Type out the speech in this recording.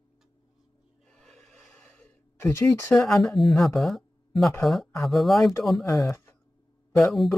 Vegeta and Nappa have arrived on Earth. Their